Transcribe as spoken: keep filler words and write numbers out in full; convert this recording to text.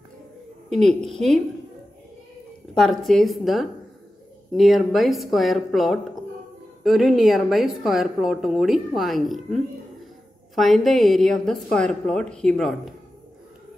ഇനി he purchase the near by square plot. ഒരു near by square പ്ലോട്ടും കൂടി വാങ്ങി. Find the area of the square plot he bought.